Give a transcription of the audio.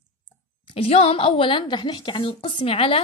اليوم أولا رح نحكي عن القسمة على.